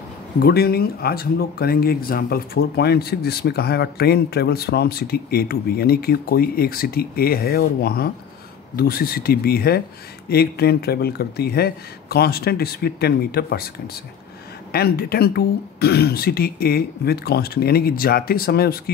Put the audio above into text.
Good evening. आज हम लोग करेंगे एग्जांपल 4.6, जिसमें कहा है train travels from city A to B, यानी कि कोई एक सिटी ए है और वहाँ दूसरी सिटी बी है। एक ट्रेन ट्रेवल करती है constant speed 10 metre per second से and return to city A with constant, यानी कि जाते समय उसकी।